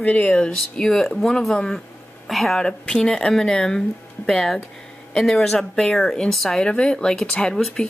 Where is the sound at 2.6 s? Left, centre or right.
Centre.